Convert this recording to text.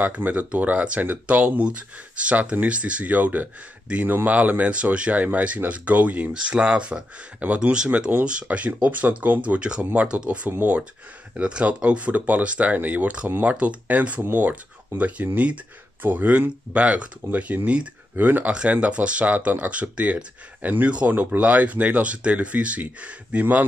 Maken met de Torah. Het zijn de Talmud satanistische Joden die normale mensen zoals jij en mij zien als goyim, slaven. En wat doen ze met ons? Als je in opstand komt, word je gemarteld of vermoord. En dat geldt ook voor de Palestijnen. Je wordt gemarteld en vermoord, omdat je niet voor hun buigt, omdat je niet hun agenda van Satan accepteert. En nu gewoon op live Nederlandse televisie. Die man.